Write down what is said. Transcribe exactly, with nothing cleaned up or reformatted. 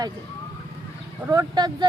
पाहिजे. Road touch जर.